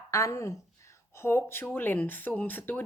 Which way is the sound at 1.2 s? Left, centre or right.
Left.